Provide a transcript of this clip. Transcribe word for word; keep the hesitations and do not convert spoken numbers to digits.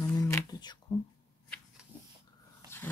Минуточку.